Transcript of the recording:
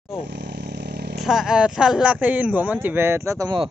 Thla lak te hi nuam an ti ve tlat a maw.